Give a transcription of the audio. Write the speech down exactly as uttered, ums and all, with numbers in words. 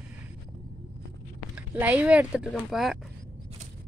லைவே எடுத்துகிட்டு இருக்கேன் இப்போ.